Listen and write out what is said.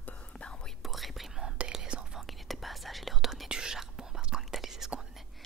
Ben oui, pour réprimander les enfants qui n'étaient pas sages et leur donner du charbon, parce qu'en Italie c'est ce qu'on donnait.